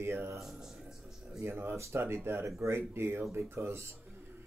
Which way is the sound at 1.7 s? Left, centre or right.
Right.